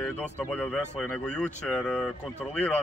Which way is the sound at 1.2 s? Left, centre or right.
Centre.